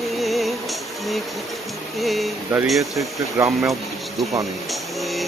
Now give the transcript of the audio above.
দাঁড়িয়েছে একটা গ্রাম্য দোকানে।